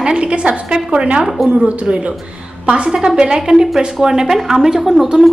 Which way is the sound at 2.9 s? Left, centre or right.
Centre.